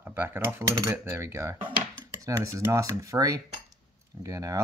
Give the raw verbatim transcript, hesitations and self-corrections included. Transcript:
I back it off a little bit, there we go. So now this is nice and free. Again, our